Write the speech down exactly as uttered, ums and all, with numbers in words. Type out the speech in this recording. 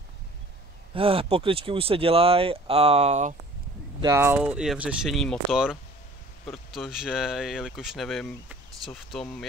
Pokličky už se dělají a dál je v řešení motor, protože jelikož nevím, co v tom.